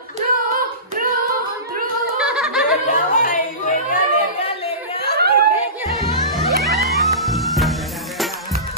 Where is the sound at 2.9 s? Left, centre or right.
Left.